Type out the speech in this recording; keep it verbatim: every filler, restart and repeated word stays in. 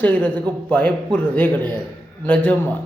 செய்கிறதுக்கு பயப்படுறதே கிடையாது. நிஜமாக.